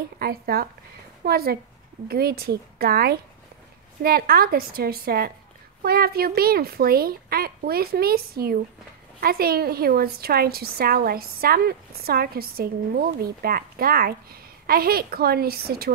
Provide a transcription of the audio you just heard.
I thought. What a gritty guy. Then Auguster said, "Where have you been, Flea? We miss you." I think he was trying to sound like some sarcastic movie bad guy. I hate corny situations.